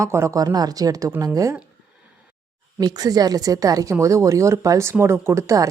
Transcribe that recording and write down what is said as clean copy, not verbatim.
கொர கொரன்னு அரைச்சி எடுத்துக்கணுங்க. மிக்ஸி ஜாரில் சேர்த்து அரைக்கும் போது ஒரே ஒரு பல்ஸ் மோடு கொடுத்து.